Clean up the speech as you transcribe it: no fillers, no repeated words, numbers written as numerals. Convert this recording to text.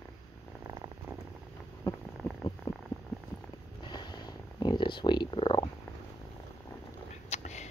He's a sweet girl.